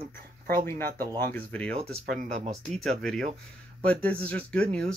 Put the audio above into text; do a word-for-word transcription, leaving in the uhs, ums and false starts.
Probably not the longest video, this is probably not the most detailed video, but this is just good news.